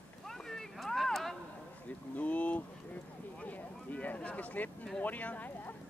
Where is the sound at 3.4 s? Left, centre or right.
Left.